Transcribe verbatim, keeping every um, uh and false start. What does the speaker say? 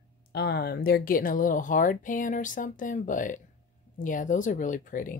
Um, they're getting a little hard pan or something, but yeah, those are really pretty.